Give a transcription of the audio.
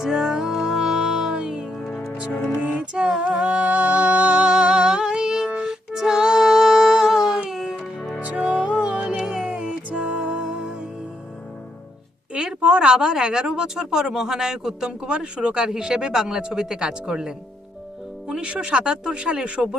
যাই চলে যাই, যাই চলে যাই। এরপর আবার 11 বছর পর মহানায়ক উত্তম কুমার সুরকার হিসেবে বাংলা ছবিতে কাজ করলেন। 1977 সালে সব্য।